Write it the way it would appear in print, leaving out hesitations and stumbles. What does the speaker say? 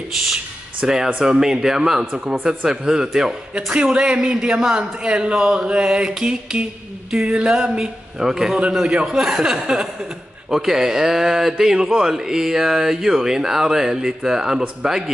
Så det är alltså Min diamant som kommer att sätta sig på huvudet i år? Jag tror det är Min diamant eller Kiki, Do you love me? Okej. Hur det nu går. Okej, din roll i juryn, är det lite Anders Bagge?